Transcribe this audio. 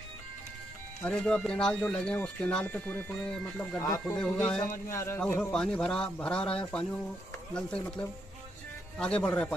अरे जो अब केनाल जो लगे हैं उस केनाल पे पूरे पूरे मतलब गड्ढे खुदे हुआ है और उसमें पानी भरा रहा है, पानी नल से मतलब आगे बढ़ रहा है।